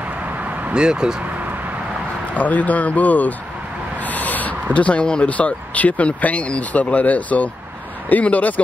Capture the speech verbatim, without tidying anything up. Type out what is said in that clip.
Yeah, cause all these darn bugs. I just ain't wanted to start chipping the paint and stuff like that. So even though that's gonna